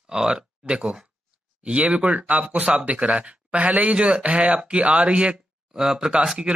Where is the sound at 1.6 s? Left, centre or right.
Right.